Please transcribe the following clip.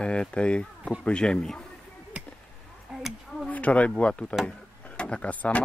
tej kupy ziemi. Wczoraj była tutaj taka sama.